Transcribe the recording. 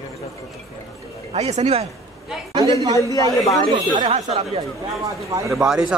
आइए सनी भाई, जल्दी जल्दी आइए, बारिश। अरे हाँ सर, आप भी आइए। अरे बारिश।